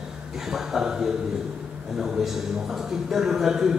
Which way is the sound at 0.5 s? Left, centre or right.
Centre.